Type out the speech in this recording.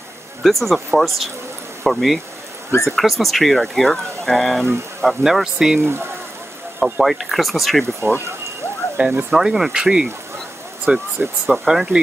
This is a first for me. There's a Christmas tree right here, and I've never seen a white Christmas tree before. And it's not even a tree, so it's apparently.